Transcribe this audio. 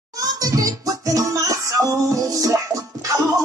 Something deep within my soul said, oh.